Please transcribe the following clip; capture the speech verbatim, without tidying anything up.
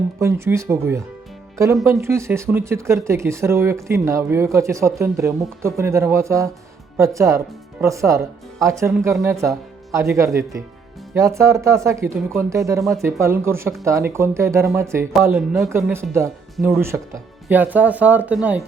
पंचवीस बघूया. कलम पंचवीस हे सुनिश्चित करते की सर्व व्यक्तींना विवेकाचे स्वातंत्र्य, मुक्तपणे धर्माचा प्रचार, प्रसार, आचरण करण्याचा अधिकार देते. याचा अर्थ असा की तुम्ही कोणत्याही धर्माचे पालन करू शकता आणि कोणत्याही धर्माचे पालन न करणे सुद्धा निवडू शकता. याचा असा अर्थ नाही.